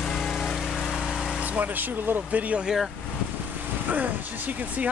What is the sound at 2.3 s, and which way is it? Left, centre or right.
Speech, right.